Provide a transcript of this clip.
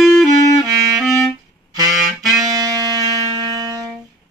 (no speech)